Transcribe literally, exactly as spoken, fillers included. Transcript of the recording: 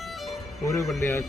ഓരോ പള്ളിയാ.